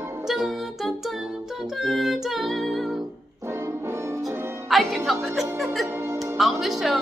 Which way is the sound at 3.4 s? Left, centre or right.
Right.